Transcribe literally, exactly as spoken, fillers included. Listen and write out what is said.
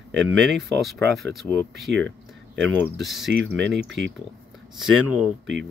And many false prophets will appear and will deceive many people. Sin will be